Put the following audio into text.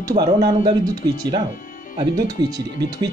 Tubaraho nta nubwo abidutwikiraho, abidutwikira.